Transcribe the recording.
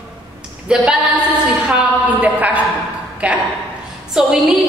The balances we have in the cash book, okay? So we need